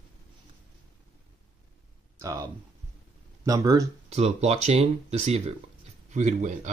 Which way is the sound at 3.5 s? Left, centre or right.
Centre.